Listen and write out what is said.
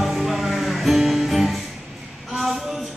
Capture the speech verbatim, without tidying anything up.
Fine. I was.